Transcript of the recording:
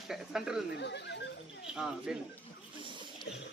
சென்டர்ல நில்லு. அப்படின்னு.